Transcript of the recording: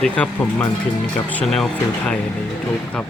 สดีครับผมมันพินกับ Channel ฟิลไทยใน YouTube ครับ